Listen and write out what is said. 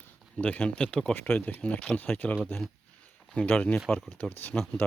দেখেন এত কষ্ট হয়, দেখেন একটা সাইকেল আলা দেখেন গাড়ি নিয়ে পার করতে পারতেছে না।